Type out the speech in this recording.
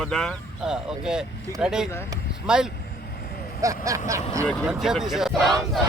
Okay, ready, smile.